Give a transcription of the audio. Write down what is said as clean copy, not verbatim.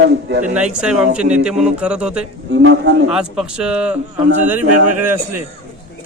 ते नाईक साहेब आमचे नेते म्हणून करत होते. आज पक्ष आमचे जरी वेगवेगळे असले.